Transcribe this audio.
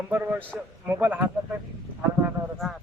100 वर्ष मोबाईल हरला तरी हा राहणारच.